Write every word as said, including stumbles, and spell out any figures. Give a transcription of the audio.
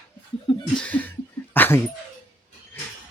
Ang.